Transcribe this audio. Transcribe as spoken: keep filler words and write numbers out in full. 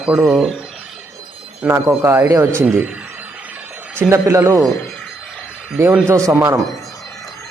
అప్పుడు నాకు ఒక ఐడియా వచ్చింది. చిన్నపిల్లలు దేవునితో సమానం.